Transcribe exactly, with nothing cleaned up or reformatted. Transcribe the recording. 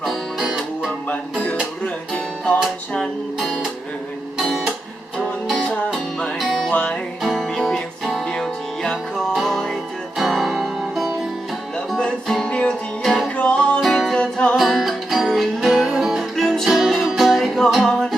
ครั้งเมื่อรู้ว่ามันคือเรื่องจริงตอนฉันตื่น ทนเธอไม่ไหวมีเพียงสิ่งเดียวที่อยากขอให้เธอทำและเป็นสิ่งเดียวที่อยากขอให้เธอทำคือลืมลืมฉันลืมไปก่อน